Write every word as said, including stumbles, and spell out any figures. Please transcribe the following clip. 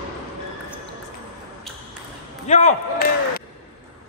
Jo!